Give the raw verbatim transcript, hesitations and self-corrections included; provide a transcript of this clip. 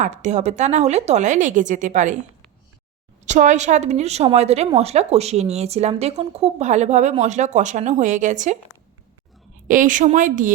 নাড়তে হবে, তা না হলে তলায় লেগে যেতে পারে। ছয় সাত মিনিট সময় ধরে মশলা কষিয়ে নিয়েছিলাম। দেখুন, খুব ভালোভাবে মশলা কষানো হয়ে গেছে। এই সময় দিয়ে।